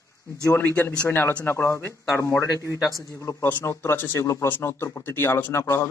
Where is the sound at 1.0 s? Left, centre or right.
Left.